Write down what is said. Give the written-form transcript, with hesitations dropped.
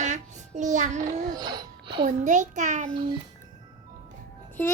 เลี้ยง ผลด้วยกัน ที